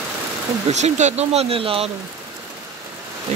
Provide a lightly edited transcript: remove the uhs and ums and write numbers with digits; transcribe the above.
Und bestimmt halt nochmal eine Ladung.